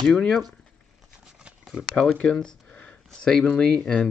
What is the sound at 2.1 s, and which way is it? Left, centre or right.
Speech, left.